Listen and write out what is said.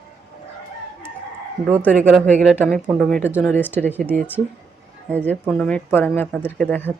Do তৈরি করা হয়ে গেলে এটা আমি 15 মিনিটের জন্য রেস্টে রেখে দিয়েছি। এই যে 15 মিনিট পর আমি আপনাদেরকে দেখাচ্ছি।